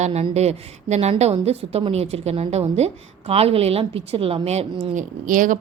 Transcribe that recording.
நண்டு. இந்த நண்டை வந்து சுத்தம் பண்ணி வச்சுருக்க நண்டை வந்து கால்களையெல்லாம் பிச்சிடலாம்.